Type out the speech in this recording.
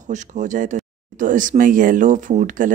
खुश्क हो जाए तो इसमें yellow food colour.